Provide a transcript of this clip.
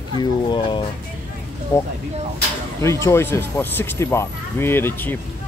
Pork, three choices for 60 baht, really cheap.